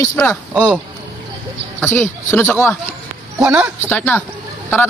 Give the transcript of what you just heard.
Ispra. Oh. Ah, sige, sunod sa kuha. Kuha na. Start na. Tara.